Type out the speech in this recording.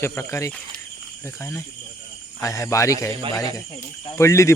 अशा प्रकारे. अरे काय नाही, हाय हाय, बारीक आहे, बारीक आहे. पडली ती.